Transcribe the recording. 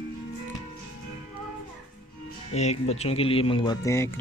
एक बच्चों के लिए मंगवाते हैं।